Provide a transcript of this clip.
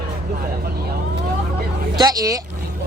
จ้าเอ๋